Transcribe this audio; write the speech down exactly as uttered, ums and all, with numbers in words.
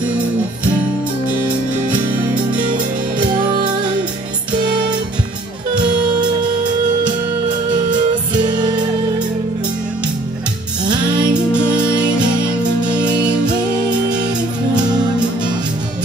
One step closer. I died every day waiting for you.